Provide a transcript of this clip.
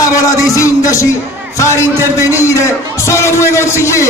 Tavola dei sindaci fare intervenire solo due consiglieri.